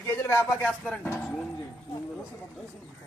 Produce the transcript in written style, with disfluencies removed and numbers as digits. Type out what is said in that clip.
కేజీలు వేపాకు వేస్తున్నారండి.